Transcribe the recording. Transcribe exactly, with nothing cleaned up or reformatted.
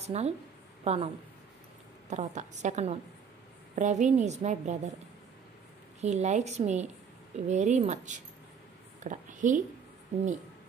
Personal pronoun. తర్వాత second one, Praveen is my brother, he likes me very much. ఇక్కడ he, me.